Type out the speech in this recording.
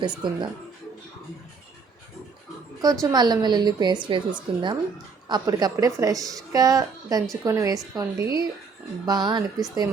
వేసుకుందాం. కొంచెం అల్లం వెల్లుల్లి పేస్ట్ వేసేసుకుందాం. అప్పటికప్పుడే ఫ్రెష్గా దంచుకొని వేసుకోండి, బాగా అనిపిస్తాయి.